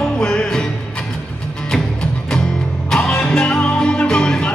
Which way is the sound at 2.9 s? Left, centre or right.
Centre.